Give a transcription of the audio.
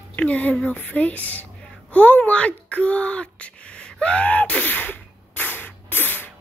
You have no face. Oh my god!